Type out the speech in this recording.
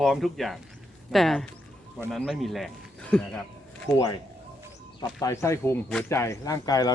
ร้อมทุกอย่าง แต่ นะครับวันนั้นไม่มีแรงนะครับป่วย ตับไตไส้พุงหัวใจร่างกายเรา